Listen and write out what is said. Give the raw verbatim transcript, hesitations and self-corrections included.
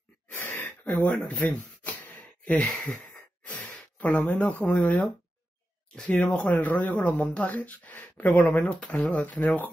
Pero bueno, en fin. Que por lo menos, como digo yo, seguiremos con el rollo, con los montajes, pero por lo menos lo tendremos.